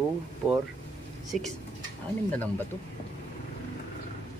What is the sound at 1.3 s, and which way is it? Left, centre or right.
Speech, centre.